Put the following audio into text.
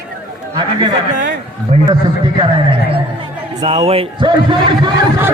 बैल सुट्टी करायला. जावई. सोड, सोड, सोड, सोड.